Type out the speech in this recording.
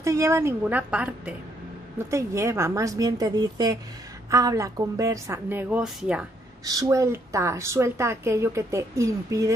Te lleva a ninguna parte, no te lleva, más bien te dice: habla, conversa, negocia, suelta, suelta aquello que te impide.